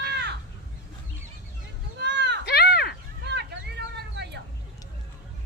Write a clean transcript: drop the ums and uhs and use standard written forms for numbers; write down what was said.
कहाँ?